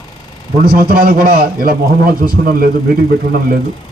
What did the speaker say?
2 సంవత్సరాలు కూడా ఇలా మొహమొహాలు చూసుకోవడం లేదు, మీటింగ్ పెట్టుకోవడం లేదు.